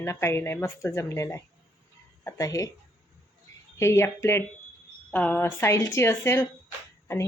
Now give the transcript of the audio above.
ना काही नाही, मस्त जमलेलं आहे. आता हे हे एक प्लेट साहिलची असेल आणि.